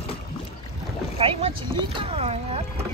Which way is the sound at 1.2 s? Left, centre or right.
Centre.